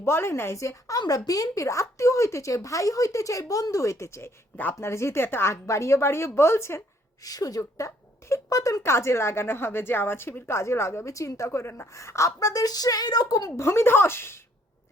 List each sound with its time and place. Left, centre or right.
0.0 s speech: left
0.9 s a woman's voice: left
1.3 s speech: left
4.5 s speech: left
4.9 s speech: left
7.3 s a woman's voice: left
7.8 s speech: left
8.8 s speech: left
10.6 s a woman's voice: left
13.6 s speech: left